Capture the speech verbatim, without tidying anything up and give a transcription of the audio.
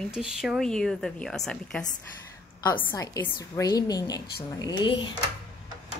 To show you the view outside because outside is raining actually.